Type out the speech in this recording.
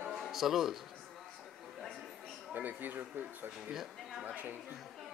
Salud. Hand the keys real quick so I can get my change.